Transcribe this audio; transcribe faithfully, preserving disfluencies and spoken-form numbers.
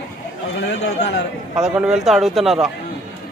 పదకొండు వేలు దొరుకుతున్నారు. పదకొండు వేలతో అడుగుతున్నారు.